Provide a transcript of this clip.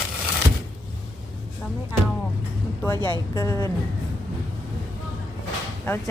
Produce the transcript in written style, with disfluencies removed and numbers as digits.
เราไม่เอา มันตัวใหญ่เกิน เราจะ